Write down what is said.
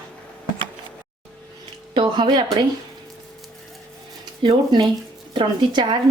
તો હવે આપણે લોટને 3થી 4